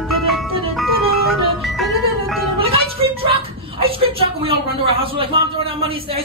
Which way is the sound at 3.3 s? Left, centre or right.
Centre.